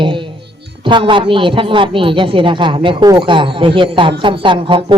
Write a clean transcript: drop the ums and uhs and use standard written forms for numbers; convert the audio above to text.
ทางวัดนี้ทางวัดนี้จังซี่นะคะแม่ครูก็ได้เฮ็ดตามคำสั่งของปู่